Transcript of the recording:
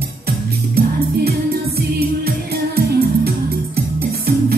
Got a feeling I'll see you later. There's something.